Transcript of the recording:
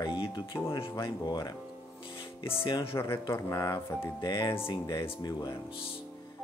Caído, que o anjo vá embora. Esse anjo retornava de 10 em 10 mil anos.